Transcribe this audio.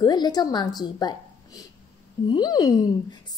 Good little monkey, but